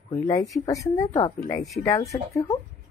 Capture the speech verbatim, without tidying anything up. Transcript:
कोई इलायची पसंद है तो आप इलायची डाल सकते हो।